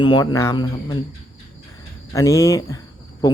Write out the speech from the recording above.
มอสน้ำนะครับ มัน อันนี้ผม